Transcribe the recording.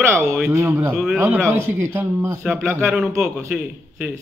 Bravos, ¿viste? Estuvieron bravos. Ahora parece que están más. Se aplacaron un poco, sí.